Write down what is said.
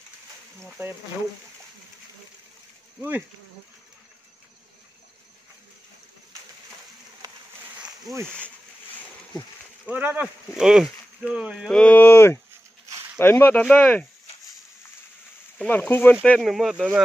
Ui. Ui. Ơ, đó rồi. Trời ơi. Đánh mất hắn đây. Mặt khúc bên tên mất đó.